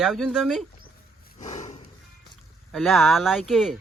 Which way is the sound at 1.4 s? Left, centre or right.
Left.